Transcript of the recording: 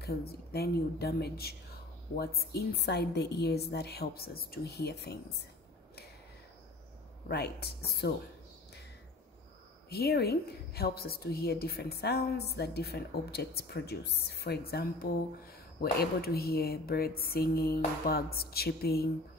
Because then you damage what's inside the ears that helps us to hear things. Right, so hearing helps us to hear different sounds that different objects produce. For example, we're able to hear birds singing, bugs chirping.